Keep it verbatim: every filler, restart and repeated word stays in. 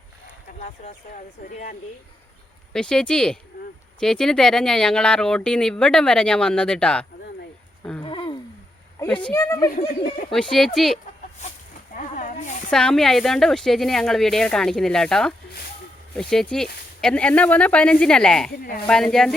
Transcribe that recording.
കടലാസ് റോസ്, അത് സൂര്യകാന്തി. ഉഷേച്ചി, ചേച്ചിന് തരാം. ഞാൻ ഞങ്ങൾ ആ റോട്ടിൽ നിന്ന് ഇവിടം വരെ ഞാൻ വന്നത് കേട്ടോ. അത് നന്നായി. ഉഷേച്ചി സ്വാമി ആയതുകൊണ്ട് ഉഷേച്ചിനെ ഞങ്ങൾ വീഡിയോയിൽ കാണിക്കുന്നില്ല കേട്ടോ. ഉഷേച്ചി എന്ന് എന്നാ പോകുന്ന? പതിനഞ്ചിനല്ലേ? പതിനഞ്ചാം തീയതി.